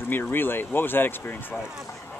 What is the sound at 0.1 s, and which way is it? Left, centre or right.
Speech, left.